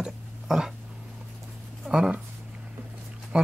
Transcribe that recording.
あら。あらら。